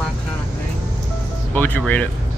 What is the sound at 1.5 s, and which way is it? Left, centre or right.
Speech, centre.